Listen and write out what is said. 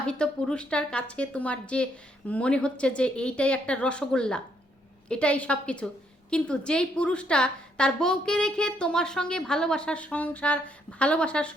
বিবাহিত পুরুষটার কাছে তোমার যে মনে হচ্ছে যে এইটাই একটা রসগোল্লা, এটাই সব কিছু, কিন্তু যেই পুরুষটা তার বউকে রেখে তোমার সঙ্গে ভালোবাসার সংসার, ভালোবাসার।